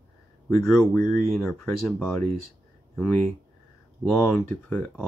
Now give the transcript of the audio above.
We grow weary in our present bodies, and we long to put